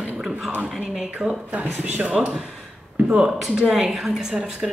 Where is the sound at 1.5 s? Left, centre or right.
Right.